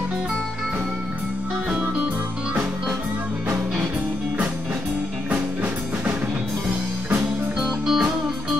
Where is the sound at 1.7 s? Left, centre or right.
Centre.